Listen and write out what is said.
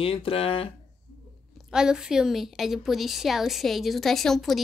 Entrar. Olha o filme, é de policial, cheio. Tu tá achando.